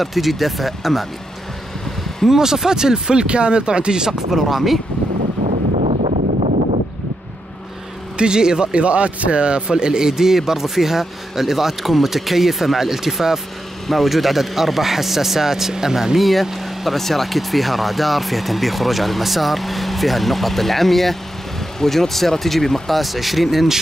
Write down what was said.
تجي دفع أمامي. من مواصفات ال full كامل طبعا تجي سقف بانورامي، تجي إضاءات full LED، برضو فيها الإضاءات تكون متكيفة مع الالتفاف، مع وجود عدد 4 حساسات أمامية. طبعا السيارة أكيد فيها رادار، فيها تنبيه خروج على المسار، فيها النقط العمية، وجنوط السيارة تجي بمقاس 20 إنش.